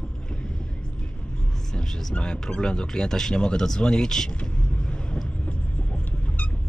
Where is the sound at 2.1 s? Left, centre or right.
Left.